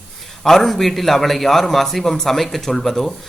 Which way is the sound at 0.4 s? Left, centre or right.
Centre.